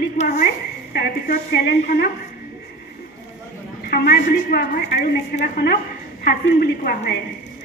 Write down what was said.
কোৱা হয়। তাৰপিছত চেলেংখনক থামাই বুলি কোৱা হয় আৰু মেখেলাখনক ফাচিং বুলি কোৱা হয়।